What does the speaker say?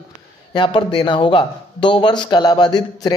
यहाँ पर देना होगा। 2 वर्ष कालावधि।